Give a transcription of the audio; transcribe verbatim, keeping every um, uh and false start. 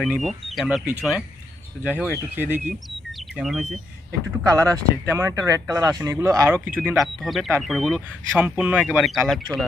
নিব ক্যামেরার পিছনে। তো যাই হোক, একটু খেয়ে দেখি কেমন হয়েছে। একটু একটু কালার আসছে, তেমন একটা রেড কালার আসেনি। এগুলো আরও কিছুদিন রাখতে হবে, তারপর এগুলো সম্পূর্ণ একেবারে কালার চলে।